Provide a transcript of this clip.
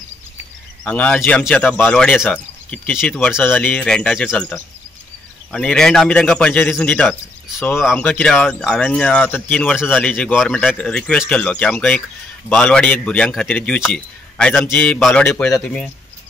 हांगा जी आमची आतां बालवाडी आसा, कितकीशींच वर्सां जालीं रेंटाचेर चलता आनी रेंट आमी तांकां पंचायतीसून दितात. सो आमकां कितें, हांवें आतां 3 वर्सां जालीं जी गोवोरमेंटाक रिक्वेस्ट केल्लो की आमकां एक बालवाडी एक भुरग्यां खातीर दिवची. आयज आमची बालवाडी पळयता तुमी.